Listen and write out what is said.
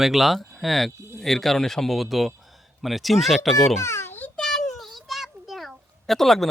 মেঘলা, হ্যাঁ, এর কারণে সম্ভবত মানে চিমসা একটা গরম। এত লাগবে না।